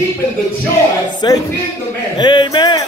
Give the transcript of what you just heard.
Keeping the joy within the marriage. Amen.